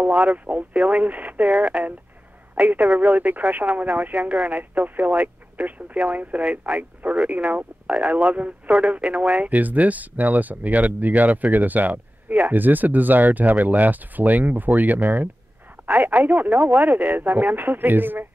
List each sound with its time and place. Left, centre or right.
0.0 s speech: right